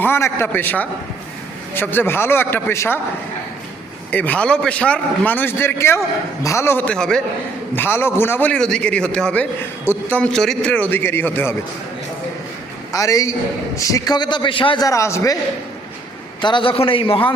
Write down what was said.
মহান একটা পেশা, সবচেয়ে ভালো একটা পেশা। এই ভালো পেশার মানুষদেরকেও ভালো হতে হবে, ভালো গুণাবলীর অধিকারী হতে হবে, উত্তম চরিত্রের অধিকারী হতে হবে। আর এই শিক্ষকতা পেশায় যারা আসবে, তারা যখন এই মহান